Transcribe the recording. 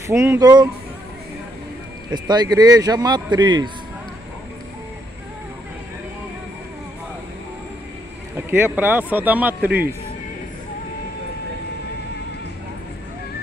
Fundo está a Igreja Matriz. Aqui é a Praça da Matriz.